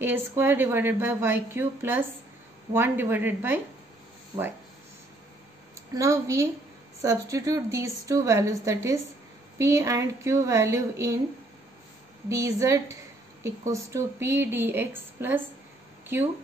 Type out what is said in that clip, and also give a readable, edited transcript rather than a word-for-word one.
A square divided by y cube plus 1 divided by y. Now we substitute these two values, that is p and q value, in dz equals to p dx plus q.